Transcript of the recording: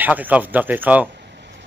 الحقيقة في الدقيقة.